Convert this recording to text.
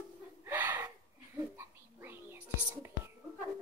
The mean lady has disappeared.